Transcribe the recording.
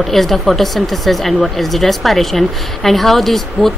What is the photosynthesis and what is the respiration, and how these both